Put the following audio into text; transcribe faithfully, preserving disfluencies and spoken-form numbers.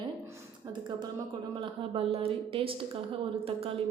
அதுக்கப்புறமா குடமிளகா, பல்லாரி, டேஸ்ட்டுக்காக ஒரு தக்காளி.